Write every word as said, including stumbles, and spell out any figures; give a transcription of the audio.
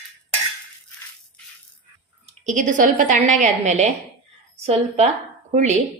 ಈಗಿದು ಸ್ವಲ್ಪ ತಣ್ಣಗೆ ಆದಮೇಲೆ ಸ್ವಲ್ಪ ಹುಳಿ.